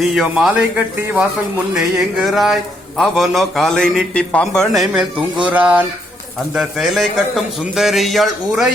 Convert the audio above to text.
நீயோ மாலை கட்டி வாசல் முன்னே எங்குறாய், அவனோ காலை நீட்டி பாம்பனை மேல் தூங்குறான். அந்த சேலை கட்டும் சுந்தரியால் ஊரை.